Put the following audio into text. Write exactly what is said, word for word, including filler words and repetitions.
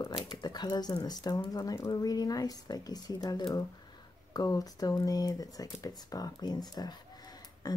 Like the colours and the stones on it were really nice. Like you see that little gold stone there that's like a bit sparkly and stuff. And